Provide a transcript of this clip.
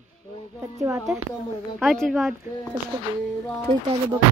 अच्छी बात है, आशीर्वाद सबको।